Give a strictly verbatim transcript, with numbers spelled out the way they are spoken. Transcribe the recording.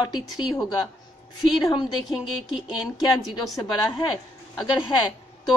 तैंतालीस होगा। फिर हम देखेंगे कि एन क्या जीरो से बड़ा है, अगर है तो।